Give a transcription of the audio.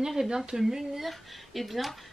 Et bien te munir et bien.